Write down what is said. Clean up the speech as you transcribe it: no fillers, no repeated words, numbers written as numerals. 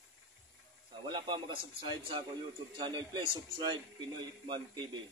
Sa wala pa makasubscribe sa ako YouTube channel, please subscribe Pinoy Ipman TV.